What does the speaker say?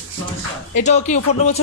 এটাও কি 15 বছর?